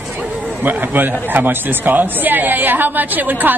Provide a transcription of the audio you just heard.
How much this costs? Yeah. How much it would cost.